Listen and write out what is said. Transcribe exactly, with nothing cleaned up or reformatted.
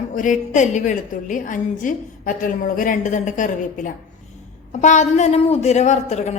ഒരു എട്ടല്ലി വെളുത്തുള്ളി, അഞ്ച് വറ്റൽമുളക്, രണ്ട് തണ്ട് കറിവേപ്പില. അപ്പോൾ ആദ്യം തന്നെ മുതിര വറുത്തെടുക്കണം.